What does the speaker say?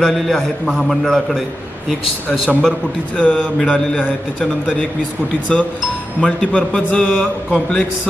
मिळालेले आहेत महामंडळाकडे, एक 100 कोटीचं मिळालेले आहेत. त्याच्यानंतर एक 20 कोटीचं मल्टीपर्पज कॉम्प्लेक्स.